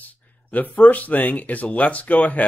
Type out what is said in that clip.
The first thing is let's go ahead.